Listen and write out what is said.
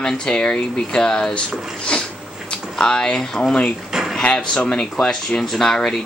Commentary because I only have so many questions and I already